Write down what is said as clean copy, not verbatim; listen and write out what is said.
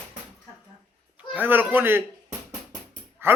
काय बरं, कोण आहे?